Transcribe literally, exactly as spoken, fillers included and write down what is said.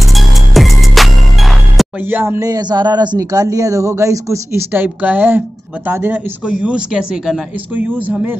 भैया हमने ये सारा रस निकाल लिया। देखो गाइस कुछ इस टाइप का है। बता देना इसको यूज़ कैसे करना। इसको यूज़ हमें।